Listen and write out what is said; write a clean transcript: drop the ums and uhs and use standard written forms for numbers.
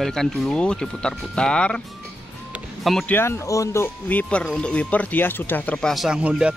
Balikan dulu, diputar-putar. Kemudian untuk wiper dia sudah terpasang Honda.